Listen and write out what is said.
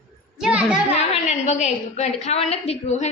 જેવા દરબાર. બગાઈ ગયું, ખાવા નથી નીકળ્યું.